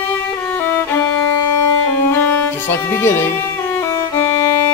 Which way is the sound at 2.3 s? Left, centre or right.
Left.